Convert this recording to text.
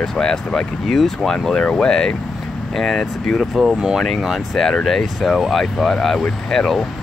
So I asked if I could use one while they're away. And it's a beautiful morning on Saturday, so I thought I would pedal.